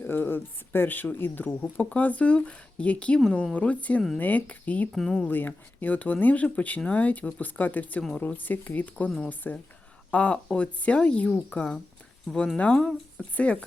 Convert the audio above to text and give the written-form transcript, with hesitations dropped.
Першу і другу показую, які в минулому році не квітнули. І от вони вже починають випускати в цьому році квітконоси. А оця юка, вона, це.